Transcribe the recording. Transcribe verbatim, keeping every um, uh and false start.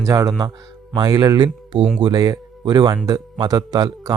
ചാടുന്ന മയിലെള്ളിൻ പൂങ്കുലയെ ഒരു വണ്ട് മദത്താൽ.